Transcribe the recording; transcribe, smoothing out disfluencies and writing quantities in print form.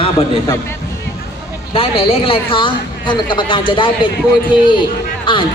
บัดนี้ครับ ได้หมายเลขอะไรคะท่านกรรมการจะได้เป็นผู้ที่อ่าน